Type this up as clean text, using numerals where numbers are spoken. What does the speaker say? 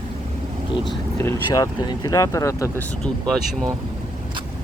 Тут крильчатка вентилятора, так ось тут бачимо.